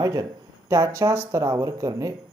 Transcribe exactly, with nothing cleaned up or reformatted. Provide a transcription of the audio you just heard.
त्याच्या स्तरावर करणे.